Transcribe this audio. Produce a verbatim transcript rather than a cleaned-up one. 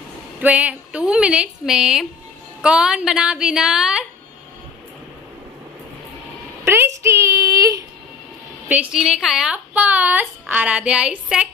Two minutes में कौन बना विनर? पृष्टि। पृष्टि ने खाया फर्स्ट, आराध्या आई सेकंड।